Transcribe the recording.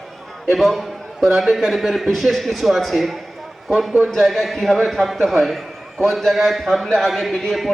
এবং কোরআনে কারীমের বিশেষ কিছু আছে, কোন কোন জায়গায় কিভাবে থামতে হয়, কোন জায়গায় থামলে আগে মিলিয়ে।